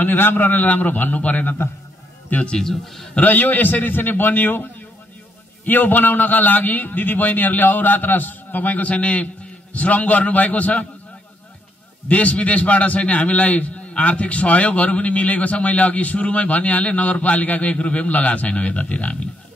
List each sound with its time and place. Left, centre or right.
0.0 s a man's voice: left
2.6 s a man's voice: centre
3.2 s a man's voice: left
5.7 s a man's voice: left
8.8 s a man's voice: left
12.1 s a man's voice: left